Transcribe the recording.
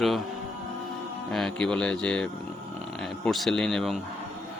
কি বলে যে পোর্সেলিন এবং।